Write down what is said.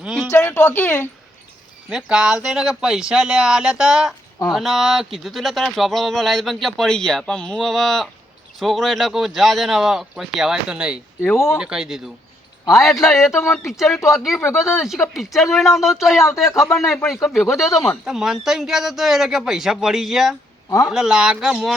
પિક્ચરની talkie. મેં કાલ તો એને કે પૈસા લે આલ્યા તા અને કીધું તું એટલે તારા ચોપડો બોપડો લાવી દે, પણ ક્યાં પડી ગયા. પણ હું હવે છોકરો એટલે કહું જા દે ને, હવે કોઈ કહેવાય તો નહીં. એવું? એટલે કહી દીધું. હા, એટલે એ તો મને પિક્ચરની ટોકી ભેગો થયો કે પિક્ચર જોઈને આવતો તો આવતો એ ખબર નહીં, પણ એક ભેગો થયો તો મને. તો મન તો એમ કહેતો હતો એટલે કે પૈસા પડી ગયા. હા. એટલે લાગે.